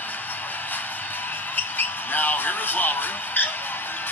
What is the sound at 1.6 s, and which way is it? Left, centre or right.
Basketball bounce, left.